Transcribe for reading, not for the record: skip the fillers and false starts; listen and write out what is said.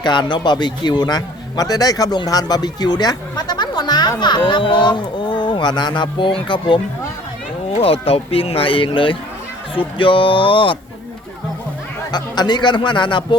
การเนาะบาร์บีคิวนะ มาได้ครับโรงทานบาร์บีคิวเนี่ย มาแต่บ้านหัวนาค่ะ โอ้ นาโปง โอ้หัวนานาโปงครับผม โอ้เอาเตาปิ้งมาเองเลย สุดยอด อ่ะอันนี้ก็หัวนานาโป